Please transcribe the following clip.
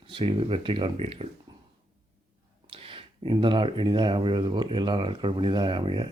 செய்து வெற்றி காண்பீர்கள். இந்த நாள் இனிதாய் அமைவது போல் எல்லா நாட்களும் இனிதாய் அமைய.